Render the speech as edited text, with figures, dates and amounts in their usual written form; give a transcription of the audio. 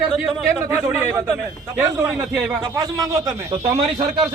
કેમ નથી દોડી આવ્યા તમે? કેમ દોડી નથી આવ્યા? તપાસ માંગો તમે. તો તમારી સરકાર.